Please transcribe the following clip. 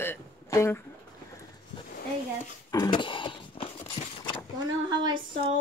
Thing. There you go. Okay. Don't know how I saw.